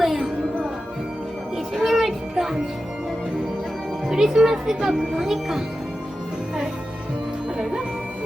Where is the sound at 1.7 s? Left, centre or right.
Centre.